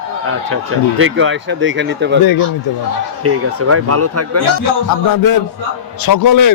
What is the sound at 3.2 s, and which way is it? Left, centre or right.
Speech, right.